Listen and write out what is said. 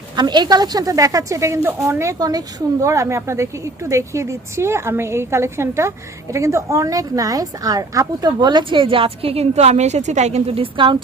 আমি এই কালেকশনটা দেখাচ্ছি, এটা কিন্তু অনেক অনেক সুন্দর। আমি আপনাদেরকে একটু দেখিয়ে দিচ্ছি। আমি এই কালেকশনটা, এটা কিন্তু অনেক নাইস। আর আপু তো বলেছে যে আজকে কিন্তু আমি এসেছি, তাই কিন্তু ডিসকাউন্ট।